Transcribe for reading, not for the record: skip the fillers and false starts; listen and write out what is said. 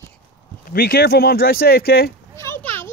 Be careful, Mom. Drive safe, okay? Hi, Daddy.